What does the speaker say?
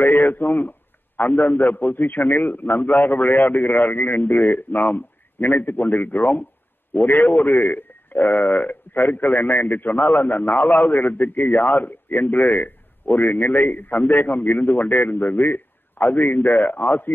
பிளேயர்ஸும் அந்தந்த பொசிஷனில் நன்றாக விளையாடுகிறார்கள் என்று நாம் நினைத்துக் கொண்டிருக்கிறோம். ஒரே ஒரு சறுக்கல் என்ன என்று சொன்னால், அந்த நாலாவது இடத்துக்கு யார் என்று ஒரு நிலை சந்தேகம் இருந்து கொண்டே இருந்தது. அது இந்த ஆசிய